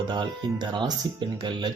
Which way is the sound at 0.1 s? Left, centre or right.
Centre.